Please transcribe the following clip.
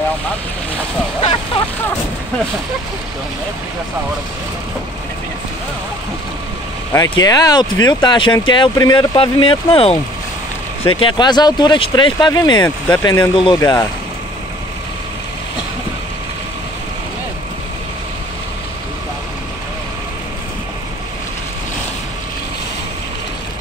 É uma briga nessa hora. Então não é briga essa hora aqui, não é bem assim não. Aqui é alto, viu? Tá achando que é o primeiro pavimento, não. Isso aqui é quase a altura de 3 pavimentos, dependendo do lugar.